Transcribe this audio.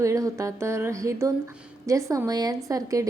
वेळ होता. तर हे दोन ज्या समयांसारखे.